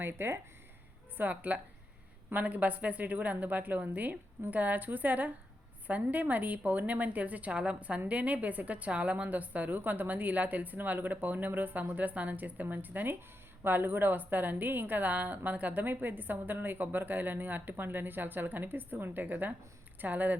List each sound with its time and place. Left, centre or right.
0.0 s speech: right
1.1 s a woman's voice: right